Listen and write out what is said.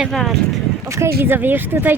Warty. Okej, widzowie, już tutaj.